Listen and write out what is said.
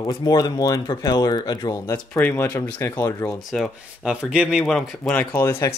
With more than one propeller, a drone. That's pretty much, I'm just going to call it a drone. So forgive me when I call this